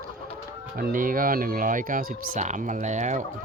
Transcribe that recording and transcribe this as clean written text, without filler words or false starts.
วันนี้ก็ 193 มาแล้ว